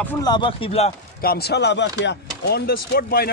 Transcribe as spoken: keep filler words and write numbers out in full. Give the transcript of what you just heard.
आफुन लाबोआखैब्ला गामसा लाबोआखैया अन the spot बायना।